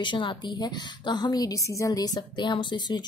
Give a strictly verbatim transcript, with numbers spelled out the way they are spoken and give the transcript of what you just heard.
आती है तो हम ये डिसीज़न ले सकते हैं, हम उस।